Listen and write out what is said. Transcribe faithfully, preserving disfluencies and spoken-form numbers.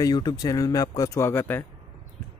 YouTube channel में आपका स्वागत है।